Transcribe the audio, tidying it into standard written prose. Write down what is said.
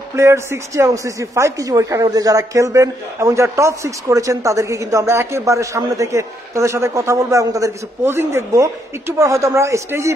Player 60 এবং 65 KG wait ক্যাটাগরিতে যারা খেলবেন এবং যারা টপ 6 করেছেন তাদেরকে কিন্তু আমরা একেবারে সামনে থেকে তাদের সাথে কথা বলবো এবং তাদের কিছু পোজিং দেখবো। একটু পর হয়তো আমরা স্টেজেই।